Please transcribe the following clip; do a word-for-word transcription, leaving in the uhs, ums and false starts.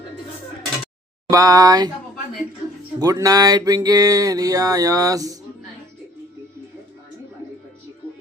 Bye, good night Pinky, Riya, Yash.